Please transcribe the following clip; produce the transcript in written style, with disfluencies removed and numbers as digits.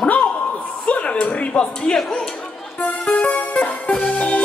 ¡No! ¡Suena de ribas, viejo!